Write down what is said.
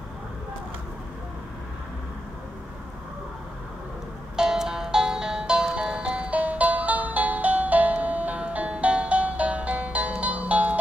(no speech)